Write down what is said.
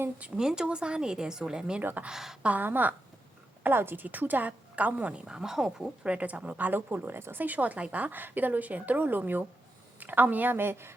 မင်းစူးစမ်းနေတယ်ဆိုလဲမင်းတို့ကဘာမှအဲ့လောက်ကြီးထူးခြားကောင်းမွန်နေမှာမဟုတ်ဘူးဆိုတဲ့အတွက်ကြောင့်မလို့ဘာလုပ်ဖို့လိုလဲဆိုစိတ် လျှော့လိုက်ပါ။ပြီးတော့လို့ရှိရင်သူတို့လိုမျိုးအောင်မြင်ရမယ်။